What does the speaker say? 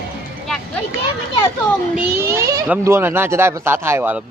อยากไอ้แก้มมันอย่าส่งดี ลำดวนน่ะน่าจะได้ภาษาไทยว่ะ